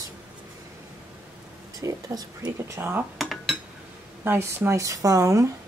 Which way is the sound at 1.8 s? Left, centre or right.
Right.